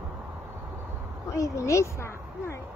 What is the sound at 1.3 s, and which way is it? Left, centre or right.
A woman's voice, left.